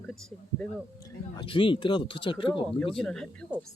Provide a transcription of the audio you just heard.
그치. 내가 아, 주인이 있더라도 터치할 필요가 없는 거지. 그럼 여기는 할 필요가 없어.